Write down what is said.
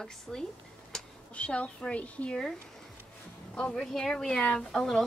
Sleep. Shelf right here. Over here we have a little